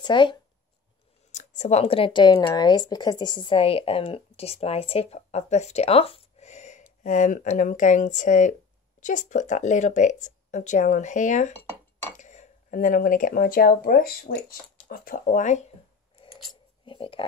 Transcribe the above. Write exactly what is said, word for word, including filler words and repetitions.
So what I'm going to do now is, because this is a um, display tip, I've buffed it off, um, and I'm going to just put that little bit of gel on here, and then I'm going to get my gel brush, which I've put away. Here we go.